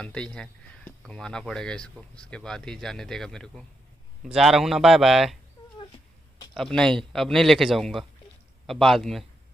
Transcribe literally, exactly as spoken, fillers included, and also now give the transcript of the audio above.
जानते ही हैं, घुमाना पड़ेगा इसको, उसके बाद ही जाने देगा मेरे को। जा रहा हूँ ना, बाय बाय। अब नहीं, अब नहीं लेके जाऊँगा, अब बाद में।